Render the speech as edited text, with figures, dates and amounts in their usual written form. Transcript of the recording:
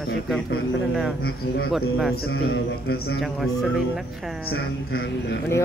ชิกกองทุนพัฒนาบทบาทสตรี จังหวัดสุรินทร์นะคะ วันนี้